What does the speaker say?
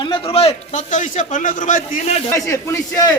50 रुपये, 2750 रुपये, 3 250, 1900.